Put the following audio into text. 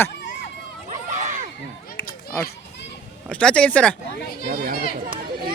Starch ಆಗೈತೆ ಸರ. ಯಾರು ಯಾರು?